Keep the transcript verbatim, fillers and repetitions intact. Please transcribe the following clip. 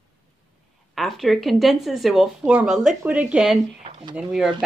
After it condenses, it will form a liquid again, and then we are back.